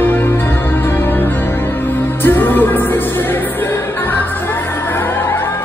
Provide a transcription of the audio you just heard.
Du bist der schönste Ort der Welt.